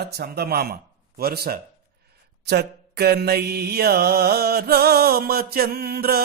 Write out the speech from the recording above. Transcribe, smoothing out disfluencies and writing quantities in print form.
చందమామ వరుస. చక్కనయ్యా రామచంద్ర.